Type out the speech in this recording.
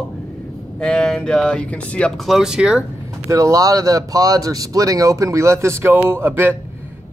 And you can see up close here that a lot of the pods are splitting open. We let this go a bit.